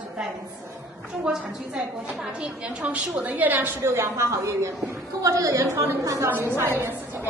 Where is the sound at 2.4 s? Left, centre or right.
Centre; by 6.3 s right.